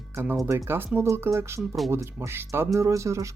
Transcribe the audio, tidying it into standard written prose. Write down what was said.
Канал Diecast Model Collection проводить масштабний розіграш.